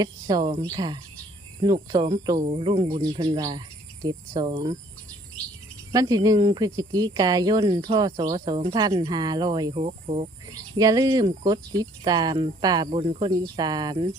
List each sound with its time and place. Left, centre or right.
0.0 s speech: centre
5.9 s speech: centre